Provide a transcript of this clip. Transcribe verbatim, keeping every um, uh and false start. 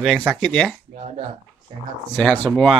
Ada yang sakit ya? Nggak ada, sehat semua. Sehat semua.